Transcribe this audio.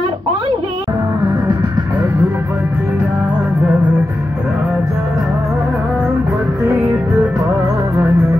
On way. Raghupati Raghav Raja Ram Patit Pavan.